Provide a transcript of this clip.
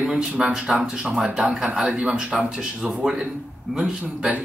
In München beim Stammtisch nochmal Dank an alle, die beim Stammtisch sowohl in München, Berlin,